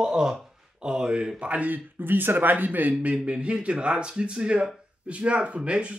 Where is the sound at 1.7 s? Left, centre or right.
Right.